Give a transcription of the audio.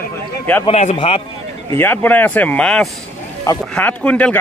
ইয়াত বনাই আছে ভাত, ইয়াত বনাই আছে মাছ, আকৌ 7 কুইণ্টেল।